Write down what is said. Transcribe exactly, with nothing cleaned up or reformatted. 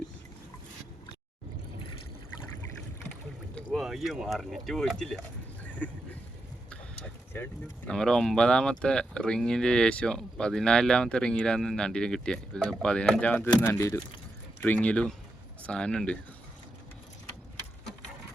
ഭാഗ്യം അറിഞ്ഞിട്ട് പോയിട്ടില്ല. നമ്മുടെ ഒമ്പതാമത്തെ റിങ്ങിന്റെ ശേഷം പതിനാലാമത്തെ റിങ്ങിലാണ് ഞണ്ടിന് കിട്ടിയത്. ഇത് പതിനഞ്ചാമത്തെ നണ്ടിയിലും റിങ്ങിലും സാധനമുണ്ട്.